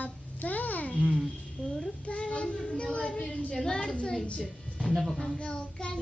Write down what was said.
அப்ப ஒரு பறந்து ஒரு bird வந்துச்சு. இந்த பக்கம். அங்க உட்காந்து.